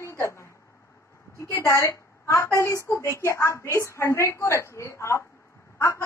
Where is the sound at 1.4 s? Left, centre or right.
Left.